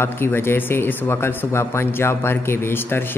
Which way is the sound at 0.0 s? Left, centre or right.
Left.